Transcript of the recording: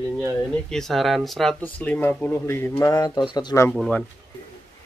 Ini kisaran 155 atau 160-an.